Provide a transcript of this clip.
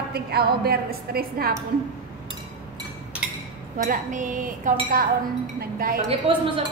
Over stress gahapon. Wala may kaon-kaon, nag-diet. Pag-i-post mo sa